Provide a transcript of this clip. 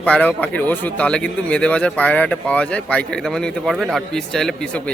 পায়রা ও পাখির ওষুধ, তাহলে কিন্তু মেদে বাজার পায়রাহাটে পাওয়া যায়, পাইকারি দামে নিতে পারবেন, আর পিস চাইলে পিসও পেয়ে।